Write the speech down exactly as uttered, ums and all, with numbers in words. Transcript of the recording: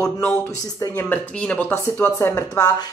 Bodnout, už si stejně mrtvý, nebo ta situace je mrtvá.